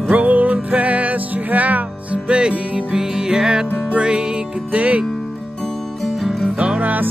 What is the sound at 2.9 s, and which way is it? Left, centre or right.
Music, centre.